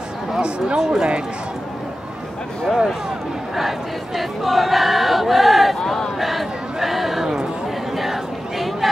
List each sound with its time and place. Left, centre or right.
0.4 s speech: right
0.8 s speech: centre
2.7 s speech: centre
6.1 s crowd: centre
7.9 s a sound: centre